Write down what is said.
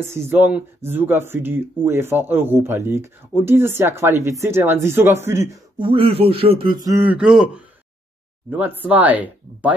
Saison sogar für die UEFA Europa League. Und dieses Jahr qualifizierte man sich sogar für die UEFA Champions League. Nummer 2.